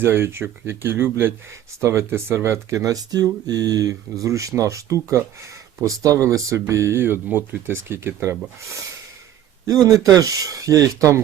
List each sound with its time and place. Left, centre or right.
0.0 s speech: right
10.0 s speech: right